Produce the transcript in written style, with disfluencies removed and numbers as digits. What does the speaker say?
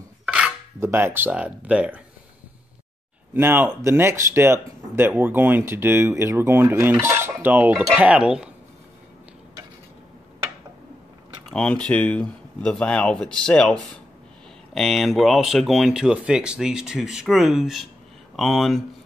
the back side there. Now, the next step that we're going to do is we're going to install the paddle onto the valve itself, and we're also going to affix these two screws on.